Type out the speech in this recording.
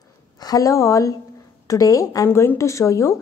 Hello all, today I am going to show you